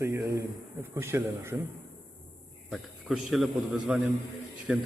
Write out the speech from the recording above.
W kościele naszym. Tak, w kościele pod wezwaniem św.